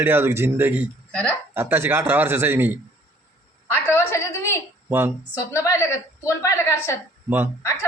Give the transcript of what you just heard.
अजून जिंदगी. खरं? आताशी 18 वर्षाचा आहे मी. 18 वर्षाचे तुम्ही? मग. स्वप्न पाहिलं का? तोंड पाहिलं का आरशात? मग. 18.